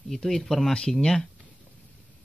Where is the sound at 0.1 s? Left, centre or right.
Centre.